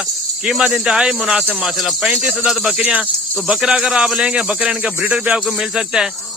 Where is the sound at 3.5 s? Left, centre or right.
Centre.